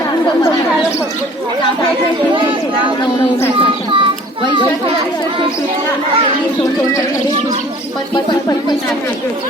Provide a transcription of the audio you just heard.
रामनवमीसाठी. वैशाखी अक्षय तृतीयेला केली सोने खरेदी, पती पत्नीचे नाते.